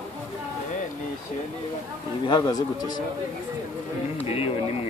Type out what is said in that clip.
Ibi bihagaze gute se? 1 miliyoni.